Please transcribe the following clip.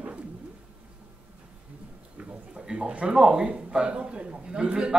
Éventuellement, oui. Éventuellement.